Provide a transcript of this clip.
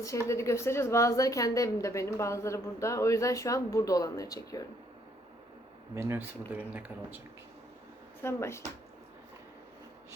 Şeyleri göstereceğiz. Bazıları kendi evimde benim, bazıları burada. O yüzden şu an burada olanları çekiyorum. Benim hepsi burada, benim ne kadar olacak? Sen başla.